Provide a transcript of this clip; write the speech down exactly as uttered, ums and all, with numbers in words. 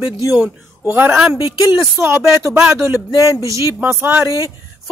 بالديون وغرقان بكل الصعوبات، وبعده لبنان بيجيب مصاري.